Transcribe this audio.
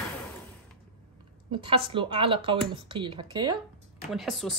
نتحصلوا على قوام ثقيل هكايا ونحسوا.